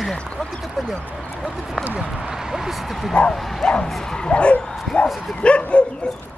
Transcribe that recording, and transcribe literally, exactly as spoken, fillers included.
Ó que te apanhou, ó que te apanhou, ó que se te apanhou, ó que se te apanhou, ó que se te apanhou.